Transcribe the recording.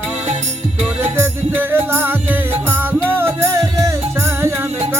তোরে দেখতে লাগে ভালো রে শ্যাম।